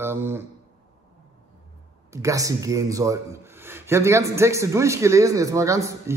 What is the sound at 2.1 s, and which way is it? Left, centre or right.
A man's voice, centre.